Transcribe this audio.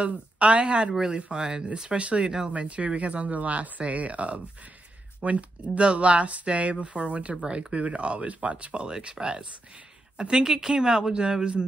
I had really fun, especially in elementary, because on the last day before winter break, we would always watch Polar Express. I think it came out when I was in